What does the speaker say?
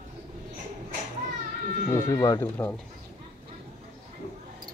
دوسری بالٹی وکھا۔